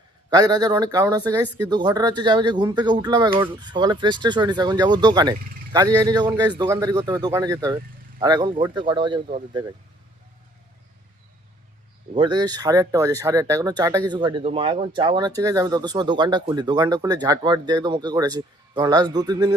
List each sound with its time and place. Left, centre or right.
0.3 s speech: centre
12.1 s speech: centre